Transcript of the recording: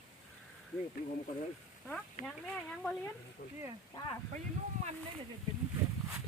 นี่ผมก่อนเลย ยังแม่ยังบ่เลี้ยน เนี่ย จ้า ไปนุ่มมันเลยเนี่ยเป็นเสีย